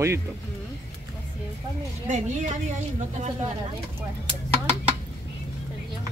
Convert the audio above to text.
Pollito. Así en familia. Vení, ahí, no te Yo se lo agradezco a esa persona. Que Dios